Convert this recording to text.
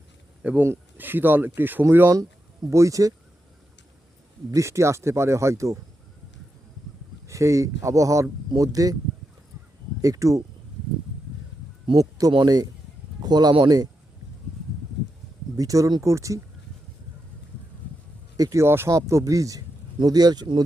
এবং শীতল একটি সমীরণ বইছে, বৃষ্টি আসতে পারে হয়তো। সেই আবহাওয়ার মধ্যে একটু মুক্ত মনে, খোলা মনে বিচরণ করছি। একটি অসমাপ্ত ব্রিজ, নদিয়ার।